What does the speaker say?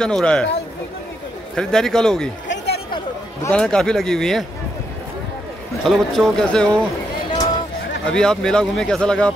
हो रहा है, खरीदारी कल होगी, दुकानें काफ़ी लगी हुई हैं। हेलो बच्चों, कैसे हो? अभी आप मेला घूमे, कैसा लगा?